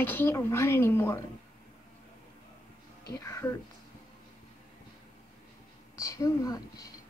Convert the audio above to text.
I can't run anymore. It hurts too much.